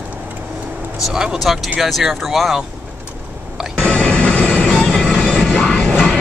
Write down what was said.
So I will talk to you guys here after a while. Bye.